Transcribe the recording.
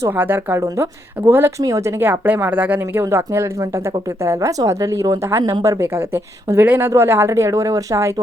So Aadhaar card ಒಂದು. ಗೃಹಲಕ್ಷ್ಮಿ ಯೋಜನೆಗೆ apply ಮಾಡಿದಾಗ ನಿಮಗೆ ಒಂದು ಅಕ್ನಾಲೆಜ್ಮೆಂಟ್ ಅಂತ ಕೊಟ್ಟಿರ್ತಾರೆ ಅಲ್ವಾ? ಸೊ ಅದರಲ್ಲಿ ಇರುವಂತಹ ನಂಬರ್ ಬೇಕಾಗುತ್ತೆ. ಒಂದು ವೇಳೆ ಏನಾದರೂ ಅಲ್ಲಿ ಆಲ್ರೆಡಿ 2.5 ವರ್ಷ ಆಯಿತು.